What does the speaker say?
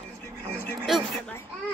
Ooh, bye-bye.